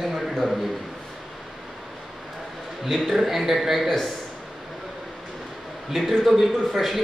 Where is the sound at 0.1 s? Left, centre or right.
Centre.